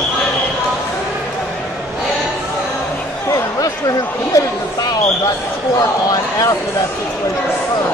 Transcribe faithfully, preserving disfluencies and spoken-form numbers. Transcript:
Okay, the wrestler who committed the foul got scored on after that situation occurred.